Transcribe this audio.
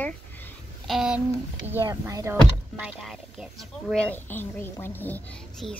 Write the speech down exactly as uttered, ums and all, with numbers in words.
And yeah, my dog, my dad gets really angry when he sees.